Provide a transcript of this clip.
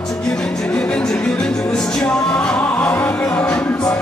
To give in, to give in, to give in to his charms.